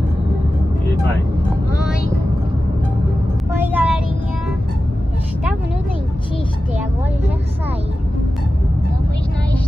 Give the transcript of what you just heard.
E aí, pai? Oi. Oi, galerinha. Eu estava no dentista e agora eu já saí. Estamos na